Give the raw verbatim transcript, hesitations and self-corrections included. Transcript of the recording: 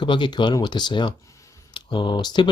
밖에 교환을 못했어요. 어, stable.